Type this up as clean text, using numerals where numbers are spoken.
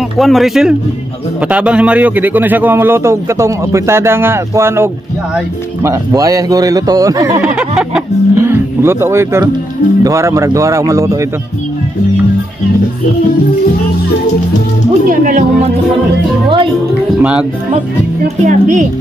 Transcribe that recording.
Kuan Marisil. Patabang si Mario kay di ko na siya kumamuluto og katong apritada nga kuan og buaya siguro lutoon. Magluto ko ito. Duhara marag duhara ako maluto ito. Unya na lang umanto kami. Hoy. Mag Mag.